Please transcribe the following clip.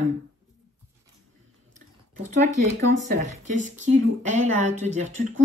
Pour toi qui es cancer, qu'est-ce qu'il ou elle a à te dire? Tu te